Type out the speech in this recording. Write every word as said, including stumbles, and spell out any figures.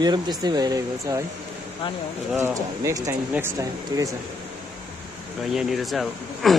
मेरो पनि त्यस्तै भइरहेको छ है। र next time. Next time ठिकै छ। र यहाँनिर चाहिँ अब।